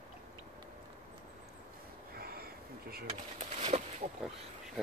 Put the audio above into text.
Będzie żyło. O. Tak.